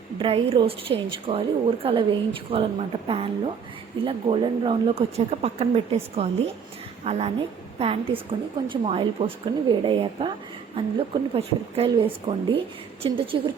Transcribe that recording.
Dry roast చేయించుకోవాలి. ఊరికి అలా వేయించుకోవాలన్నమాట ప్యాన్లో. ఇలా గోల్డెన్ బ్రౌన్లోకి వచ్చాక పక్కన పెట్టేసుకోవాలి. అలానే ప్యాన్ తీసుకొని కొంచెం ఆయిల్ పోసుకొని వేడయ్యాక అందులో కొన్ని పచ్చిమిరపకాయలు వేసుకోండి. చింత చిగురు.